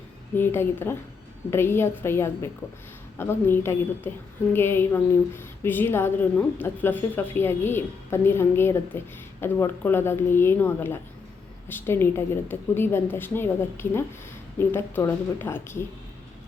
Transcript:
ನೀಟಾಗಿ ಈ ಥರ ಡ್ರೈಯಾಗಿ ಫ್ರೈ ಆಗಬೇಕು, ಆವಾಗ ನೀಟಾಗಿರುತ್ತೆ. ಹಾಗೆ ಇವಾಗ ನೀವು ವಿಜಿಲ್ ಆದ್ರೂ ಅದು ಫ್ಲಫಿ ಫ್ಲಫಿಯಾಗಿ ಪನ್ನೀರ್ ಹಾಗೆ ಇರುತ್ತೆ, ಅದು ಒಡ್ಕೊಳ್ಳೋದಾಗಲಿ ಏನೂ ಆಗೋಲ್ಲ, ಅಷ್ಟೇ ನೀಟಾಗಿರುತ್ತೆ. ಕುದಿ ಬಂದ ತಕ್ಷಣ ಇವಾಗ ಅಕ್ಕಿನ ನೀಟಾಗಿ ತೊಳೆದ್ಬಿಟ್ಟು ಹಾಕಿ.